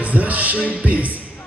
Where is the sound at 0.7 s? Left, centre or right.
Right.